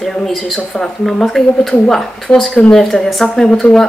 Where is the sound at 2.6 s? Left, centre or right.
Centre.